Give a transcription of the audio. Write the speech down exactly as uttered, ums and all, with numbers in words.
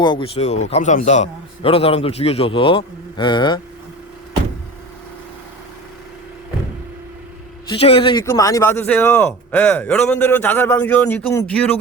하고 있어요. 감사합니다. 여러 사람들 죽여줘서. 예. 시청에서 입금 많이 받으세요. 예. 여러분들은 자살방지원 입금 기회로.